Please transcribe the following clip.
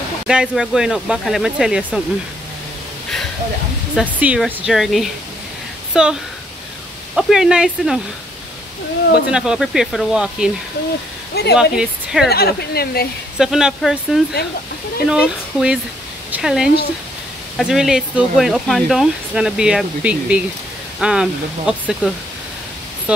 Guys, we're going up back, and let me tell you something. It's a serious journey. So up here nice, you know, but you have to prepare for the walking. Walking is terrible. So for enough persons, you know, who is challenged as it relates to going up and down, it's gonna be a big, big obstacle. So.